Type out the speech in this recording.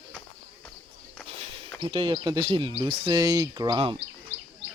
এটাই আপনাদের সেই লুসেই গ্রাম।